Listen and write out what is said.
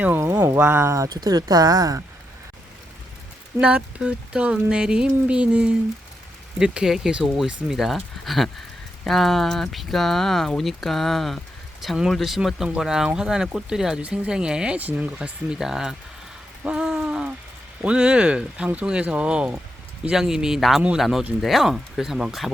와, 좋다 좋다. 낮부터 내린 비는 이렇게 계속 오고 있습니다. 야, 비가 오니까 작물도 심었던 거랑 화단의 꽃들이 아주 생생해지는 것 같습니다. 와, 오늘 방송에서 이장님이 나무 나눠준대요. 그래서 한번 가보.